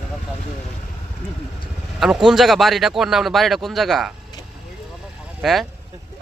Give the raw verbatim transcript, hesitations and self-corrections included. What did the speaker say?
আমরা কোন জায়গা বাড়িটা কোন না, আপনার বাড়িটা কোন জায়গা? হ্যাঁ।